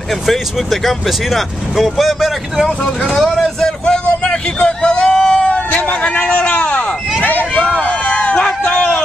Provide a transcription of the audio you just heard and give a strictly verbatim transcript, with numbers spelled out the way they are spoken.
En Facebook de Campesina. Como pueden ver, aquí tenemos a los ganadores del juego México-Ecuador. ¿Quién va a ganar ahora? ¿Cuánto?